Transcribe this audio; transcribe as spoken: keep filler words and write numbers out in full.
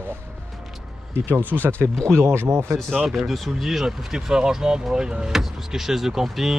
Et puis en dessous, ça te fait beaucoup de rangement en fait. C'est ça, puis dessous le lit, j'en ai profité pour faire un rangement. Bon là, il y a tout ce qui est chaise de camping.